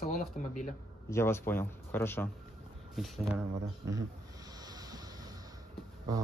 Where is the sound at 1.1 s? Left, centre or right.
Centre.